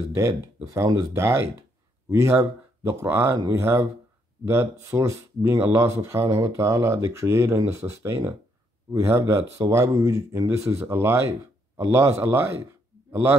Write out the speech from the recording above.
Dead. The founders died. We have the Quran. We have that source being Allah subhanahu wa ta'ala, the creator and the sustainer. We have that. So why would we, and this is alive. Allah is alive. Allah.